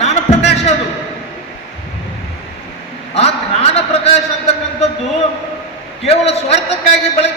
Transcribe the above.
ಜ್ಞಾನ ಪ್ರಕಾಶ ಅದು. ಆ ಜ್ಞಾನ ಪ್ರಕಾಶ ಅಂತಕ್ಕಂಥದ್ದು ಕೇವಲ ಸ್ವಾರ್ಥಕ್ಕಾಗಿ ಬಳಕೆ.